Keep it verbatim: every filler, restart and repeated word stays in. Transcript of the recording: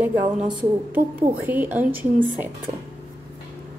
Legal o nosso pupurri anti-inseto.